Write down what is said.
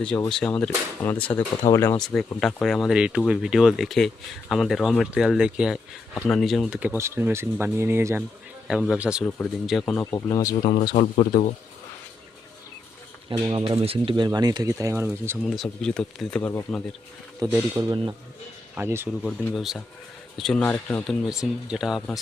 অবশ্যই আমাদের সাথে কথা বলে, আমার সাথে কন্ট্যাক্ট করে, আমাদের ইউটিউবে ভিডিও দেখে, আমাদের র মেটেরিয়াল দেখে আপনার নিজের মতো ক্যাপাসিটির মেশিন বানিয়ে নিয়ে যান এবং ব্যবসা শুরু করে দিন। যে কোনো প্রবলেম আসবে আমরা সলভ করে দেবো। এবং আমরা মেশিনটি বানিয়ে থাকি, তাই আমরা মেশিন সম্বন্ধে সব কিছু তথ্য দিতে পারবো আপনাদের। তো দেরি করবেন না, আজই শুরু করে দিন ব্যবসা। তো জন্য আরেকটা নতুন মেশিন যেটা আপনার।